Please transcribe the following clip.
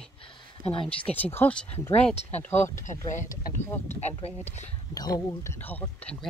And I'm just getting hot and red and hot and red and hot and red and cold and hot and red.